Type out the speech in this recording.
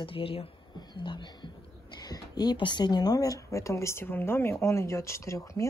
За дверью. Да. И последний номер в этом гостевом доме, он идет четырехместный.